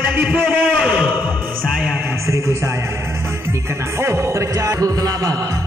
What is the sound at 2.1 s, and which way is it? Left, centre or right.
Speech, right.